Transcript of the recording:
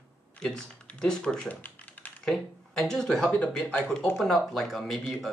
its description. Okay, and just to help it a bit, I could open up like maybe